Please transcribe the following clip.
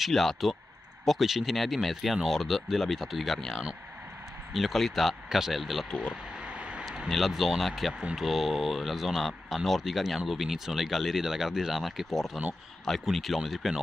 Fucilato poche centinaia di metri a nord dell'abitato di Gargnano, in località Casel della Tor, nella zona che è appunto la zona a nord di Gargnano dove iniziano le gallerie della Gardesana che portano alcuni chilometri più a nord.